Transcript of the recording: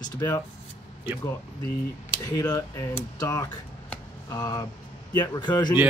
Just about. You've got the Hiita and Dark. Yeah, recursion.